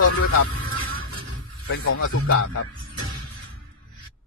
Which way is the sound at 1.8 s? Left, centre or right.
Left.